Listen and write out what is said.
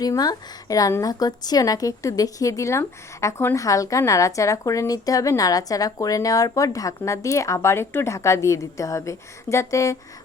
মা রান্না করছি, ওনাকে একটু দেখিয়ে দিলাম। এখন হালকা নাড়াচাড়া করে নিতে হবে। নাড়াচাড়া করে নেওয়ার পর ঢাকনা দিয়ে আবার একটু ঢাকা দিয়ে দিতে হবে, যাতে।